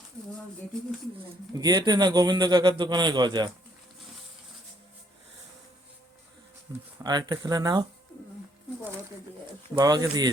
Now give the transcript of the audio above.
গেটে না, গোবিন্দ কাকার দোকানের গজা। আর একটা খেলে নাও, বাবাকে দিয়ে।